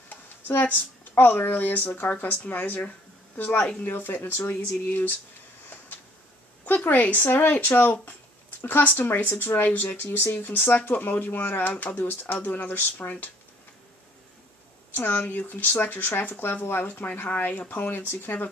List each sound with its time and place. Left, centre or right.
0.1 s speech: left
6.6 s speech: left
15.0 s speech: left